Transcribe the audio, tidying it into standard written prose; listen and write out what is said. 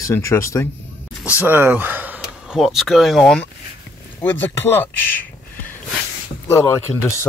It's interesting. So, what's going on with the clutch that I can